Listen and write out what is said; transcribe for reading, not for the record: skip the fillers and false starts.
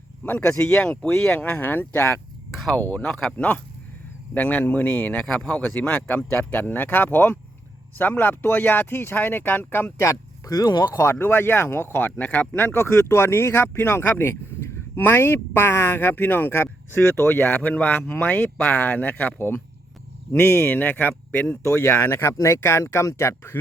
มันก็สิแย่งปุ๋ยแย่งอาหารจากข้าวเนาะครับเนาะ ดังนั้นมื้อนี้นะครับเฮาก็สิมากำจัดกันนะครับผม สำหรับตัวยาที่ใช้ในการกำจัดผือหัวขอดหรือว่าหญ้าหัวขอดนะครับ นั่นก็คือตัวนี้ครับพี่น้องครับนี่ ไม้ป่าครับพี่น้องครับ ชื่อตัวยาเพิ่นว่าไม้ป่านะครับผม นี่นะครับเป็นตัวยานะครับในการกำจัดผือ